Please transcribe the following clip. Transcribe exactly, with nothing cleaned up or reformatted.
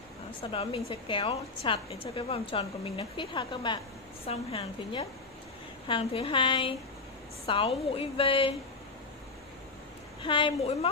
Đó, sau đó mình sẽ kéo chặt để cho cái vòng tròn của mình nó khít ha các bạn. Xong hàng thứ nhất. Hàng thứ hai, sáu mũi V, hai mũi móc.